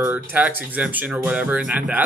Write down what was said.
tax exemption or whatever, and then that.